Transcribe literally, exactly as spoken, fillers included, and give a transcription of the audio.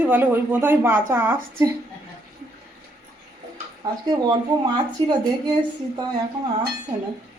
বলে ওই বোধহয় বাচ্চা আসছে। আজকে অল্প মাছ ছিল, দেখে এসছি, তো এখন আসছে না।